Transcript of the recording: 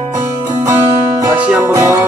다시 한 번 더.